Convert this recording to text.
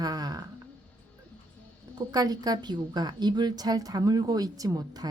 코칼리카 비구가 입을 잘 다물고 있지 못하여.